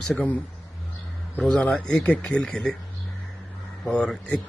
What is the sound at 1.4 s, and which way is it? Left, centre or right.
A man's voice, centre.